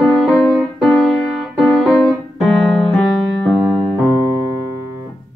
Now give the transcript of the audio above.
(no speech)